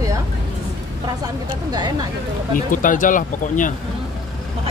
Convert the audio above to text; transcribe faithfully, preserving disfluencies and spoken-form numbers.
Ya, perasaan kita tuh nggak enak gitu loh. Ngikut aja lah pokoknya.